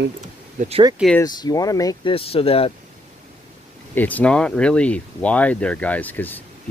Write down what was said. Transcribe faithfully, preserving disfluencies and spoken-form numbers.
The trick is you want to make this so that it's not really wide there, guys, because